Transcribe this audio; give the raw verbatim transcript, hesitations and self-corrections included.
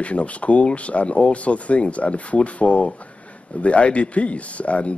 Of schools and all sorts of things, and food for the I D Ps. And